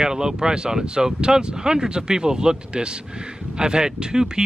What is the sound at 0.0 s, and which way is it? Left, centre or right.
Speech, right.